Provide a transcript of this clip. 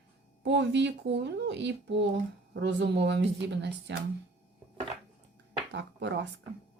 По віку, ну і по розумовим здібностям. Так, поразка.